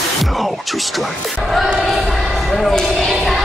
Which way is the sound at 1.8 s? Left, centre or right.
Centre.